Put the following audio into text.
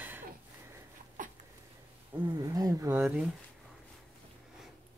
Hey, buddy.